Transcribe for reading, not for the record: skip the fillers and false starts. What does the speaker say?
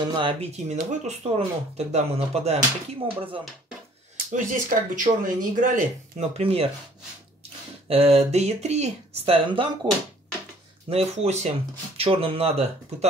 Надо бить именно в эту сторону, тогда мы нападаем таким образом. Ну, здесь как бы черные не играли, например, de3, ставим дамку на f8, черным надо пытаться.